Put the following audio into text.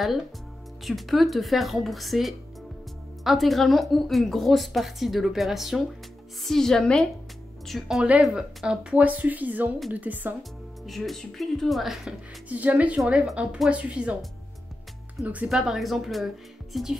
Tu peux te faire rembourser intégralement ou une grosse partie de l'opération si jamais tu enlèves un poids suffisant de tes seins. Je suis plus du tout dans la... Si jamais tu enlèves un poids suffisant. Donc c'est pas par exemple si tu